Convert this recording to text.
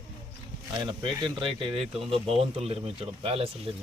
ఆయన patent right ఏదైతే ఉందో భవంతులు నిర్మించడం, ప్యాలెస్లు నిర్మించడం.